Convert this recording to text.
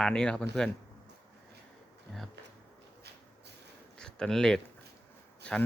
ณนี้นะครับเพื่อนๆนะครับสแตนเลส ชั้น